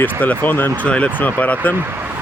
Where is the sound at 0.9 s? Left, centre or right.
Left.